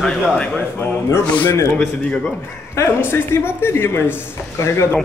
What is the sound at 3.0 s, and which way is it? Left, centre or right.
A man's voice, left.